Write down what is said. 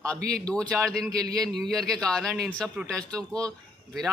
अभी 2-4 दिन के लिए न्यू ईयर के कारण इन सब प्रोटेस्टों को विराम।